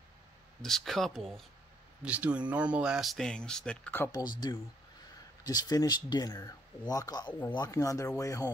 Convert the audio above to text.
This couple just doing normal ass things that couples do, just finished dinner, were walking on their way home.